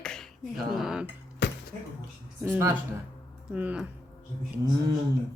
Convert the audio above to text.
No. Smaczne. No.